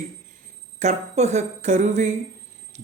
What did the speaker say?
கற்பகக் கருவே.